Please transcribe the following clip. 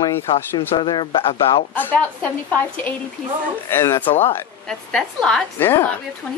Many costumes are there? About? About 75 to 80 pieces. And that's a lot. That's a lot. Yeah. We have 20.